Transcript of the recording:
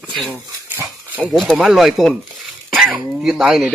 ของผมประมาณ 100 ต้น ที่ตายนี่